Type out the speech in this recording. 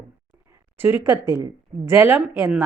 ചുരുക്കത്തിൽ ജലം എന്ന